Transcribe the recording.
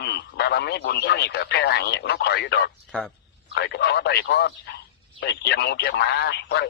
บารมีบุญที่นี่ก็แผ่ให้น้ำข่อยอยู่ดอก ครับ ข่อยก็พอได้เกียมหมูเกียมหมาพอได้